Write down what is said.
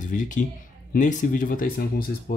Vídeo aqui. Nesse vídeo eu vou estar ensinando como vocês podem.